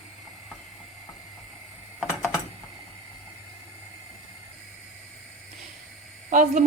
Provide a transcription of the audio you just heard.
Bazlama.